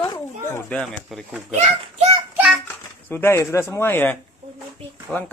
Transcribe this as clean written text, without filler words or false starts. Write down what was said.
Udah Mercury Cougar. Sudah ya, sudah semua ya. Lengkap.